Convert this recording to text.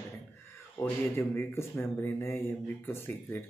और ये जो म्यूकस मेम्ब्रेन है ये म्यूकस सीक्रेट।